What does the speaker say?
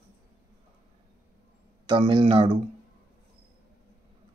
Tamil Nadu.